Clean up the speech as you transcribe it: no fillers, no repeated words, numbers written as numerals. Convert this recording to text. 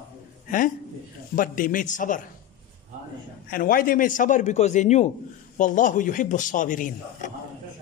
Huh? But they made sabr. And why they made sabr? Because they knew, Wallahu yuhibbu sabirin.